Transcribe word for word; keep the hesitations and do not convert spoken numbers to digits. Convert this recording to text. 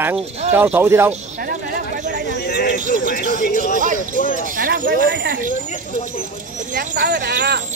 Bạn cầu thủ thi đấu.